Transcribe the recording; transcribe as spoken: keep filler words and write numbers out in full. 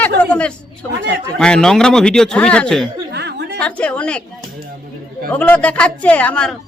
রকমের ছবি ছাড়ছে। মানে নোংরামো ভিডিও ছবি ছাড়ছে। ছাড়ছে অনেক, ওগুলো দেখাচ্ছে আমার।